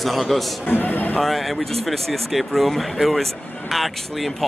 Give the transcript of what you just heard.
Not how it goes. All right, and we just finished the escape room. It was actually impossible.